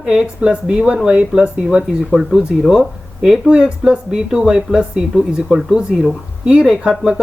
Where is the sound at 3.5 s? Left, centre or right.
Centre.